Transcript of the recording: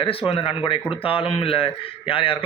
So அந்த நன்கொடை கொடுத்தாலும் இல்லை யார் யாருக்கெல்லாம்.